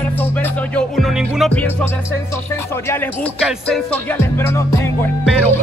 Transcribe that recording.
Versos, versos, yo uno, ninguno pienso descensos sensoriales, busca el sensoriales, pero no tengo, espero.